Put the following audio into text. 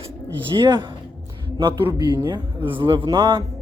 Є на турбіні зливна.